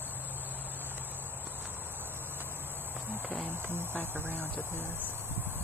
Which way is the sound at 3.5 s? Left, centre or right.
Right.